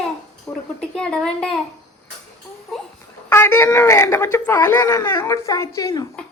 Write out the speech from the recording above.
കുറുക്കുട്ടിക്ക് അട വേണ്ടേ? അടിയൊന്നും വേണ്ട, പക്ഷെ പാല് ഞാൻ അങ്ങോട്ട് സാച്ചേനു.